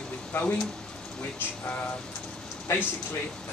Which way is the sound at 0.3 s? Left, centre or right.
Left.